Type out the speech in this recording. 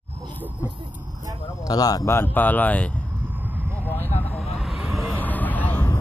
ตลาดบ้านป่าไร่